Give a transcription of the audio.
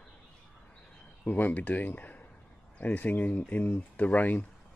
We won't be doing anything in the rain.